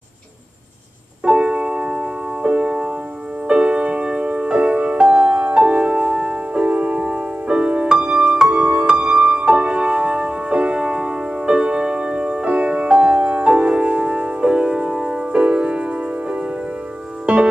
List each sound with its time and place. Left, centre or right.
1.2 s music: right
8.5 s music: right